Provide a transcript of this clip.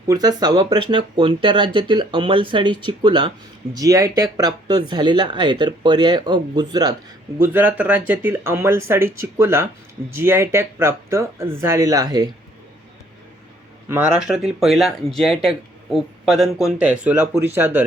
पुढचा सहावा प्रश्न, कोणत्या राज्यातील अमलसाडी चिकूला GI tag प्राप्त झालेला आहे? तर पर्याय अ गुजरात. गुजरात राज्यातील अमलसाडी चिकूला GI tag प्राप्त झालेला आहे. महाराष्ट्रातील पहिला GI tag उत्पादन कोणते आहे? सोलापुरी चादर.